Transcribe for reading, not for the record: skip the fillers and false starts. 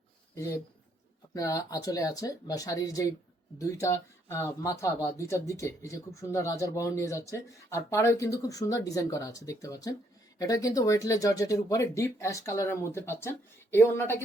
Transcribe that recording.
এই যে আপনার আঁচলে আছে বা শাড়ির যেই দুইটা মাথা বা দুইটার দিকে এই যে খুব সুন্দর রাজার বহন নিয়ে যাচ্ছে। আর পাড়েও কিন্তু খুব সুন্দর ডিজাইন করা আছে, দেখতে পাচ্ছেন। এটা কিন্তু ওয়েটলেস জর্জেটের উপরে ডিপ অ্যাশ কালারের মধ্যে পাচ্ছেন। এই ওড়নাটা।